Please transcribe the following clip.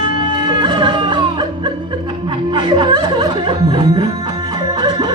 Mahendra.